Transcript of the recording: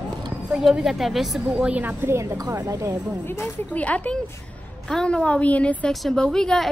So yeah, we got that vegetable oil and I put it in the cart like that. Boom. We basically, I think, I don't know why we in this section, but we got